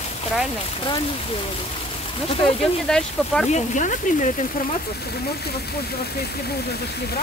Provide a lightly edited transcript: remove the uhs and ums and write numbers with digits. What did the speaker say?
Правильно? Правильно сделали. Ну что, идемте дальше по парку. Я, например, эту информацию, что вы можете воспользоваться, если вы уже зашли в